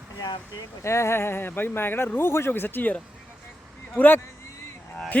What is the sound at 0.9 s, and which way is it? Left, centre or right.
Speech, left.